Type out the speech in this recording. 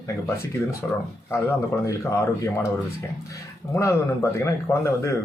எனக்கு பசிக்குதுன்னு சொல்லணும். அதுதான் அந்த குழந்தைகளுக்கு ஆரோக்கியமான ஒரு விஷயம். மூணாவது ஒன்றுன்னு பார்த்தீங்கன்னா, குழந்தை வந்து